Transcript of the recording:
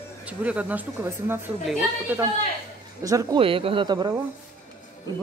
Чебурек одна штука 18 рублей. Вот это жаркое я когда-то брала.